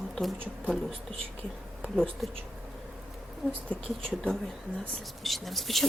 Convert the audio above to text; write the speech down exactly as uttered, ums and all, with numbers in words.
Заготовочок пелюсточки. Пелюсточок. Ось такі чудові у нас. Розпочнемо. Спочатку.